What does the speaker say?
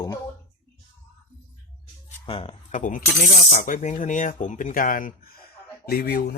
ผม ครับผมคลิปนี้ก็ฝากไว้เพียงเท่านี้ผมเป็นการ รีวิว